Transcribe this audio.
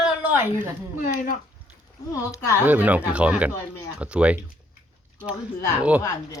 ลอยอยู่น่ะ เมื่อยเนาะ เอ้ย พี่น้องกินข้าวนำกัน ข้าวสวย ก็มันถือหลา โอ้ หวานเด้